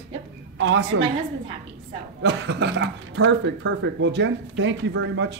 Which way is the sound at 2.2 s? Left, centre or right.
Right.